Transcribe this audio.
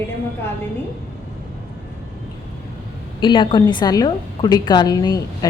ఎడమ కాలిని ఇలా కొన్నిసార్లు కుడి కాలుని.